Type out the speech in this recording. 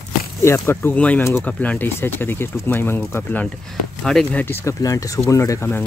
ये आपका टुगमाई मैंगो का प्लांट है, इस साइज का देखिए टुकमाई मैंगो का प्लांट है। हर एक वैरायटीज का प्लांट है। सुवर्ण रेखा मैंगो।